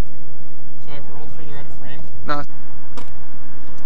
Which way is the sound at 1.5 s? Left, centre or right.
Left.